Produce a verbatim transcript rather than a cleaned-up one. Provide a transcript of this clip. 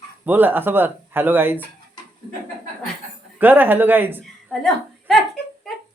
बोल असं बघ, हॅलो गाईज कर, hello guys. Hello.